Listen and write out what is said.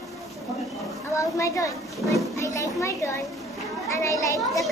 About my drawing, but I like my drawing and I like the